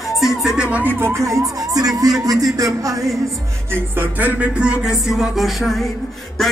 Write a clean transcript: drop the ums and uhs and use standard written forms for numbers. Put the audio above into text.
See, say them are hypocrites. See the fake within them eyes. Kingston tell me progress, you are go shine.